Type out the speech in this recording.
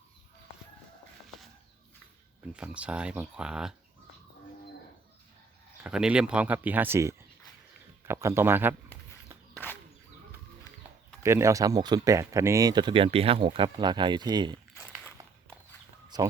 เป็นฝั่งซ้ายฝั่งขวา ครับคันนี้เลี่ยมพร้อมครับปี 54 ครับคันต่อมาครับ เป็น L3608 คันนี้จดทะเบียนปี 56 ครับ ราคาอยู่ที่